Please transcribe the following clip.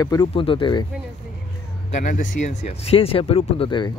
Perú.tv. Canal de ciencias. Cienciaperú.tv.